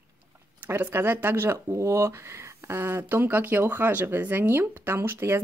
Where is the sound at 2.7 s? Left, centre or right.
Right.